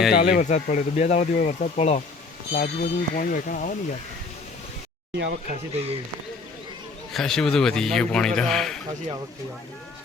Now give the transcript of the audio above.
કાલે વરસાદ પડ્યો તો 2 દાડાથી વરસાદ પડો એટલે આજુબાજુ પાણી વૈકણ આવે ને યાર. આવક ખાસી થઈ ગઈ. ખાસી બધું વધી ગયું પાણી તો. ખાસી આવક થઈ આપણે.